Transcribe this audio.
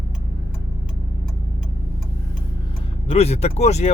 Друзі, також я